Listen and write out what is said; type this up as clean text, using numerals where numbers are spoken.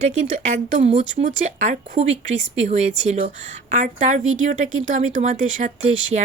এটা কিন্তু একদম মুচমুচে আর খুবই ক্রিস্পি হয়েছিল। আর তার ভিডিওটা কিন্তু আমি তোমাদের সাথে শেয়ার।